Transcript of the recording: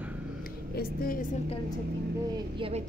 Este es el calcetín de diabético.